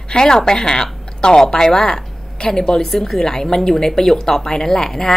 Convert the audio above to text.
ให้เราไปหาต่อไปว่า cannibalism คืออะไร มันอยู่ในประโยคต่อไปนั่นแหละนะคะ